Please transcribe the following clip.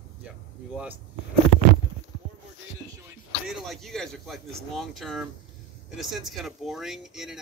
Yeah, we lost. More and more data is showing data like you guys are collecting this long term, in a sense, kind of boring in and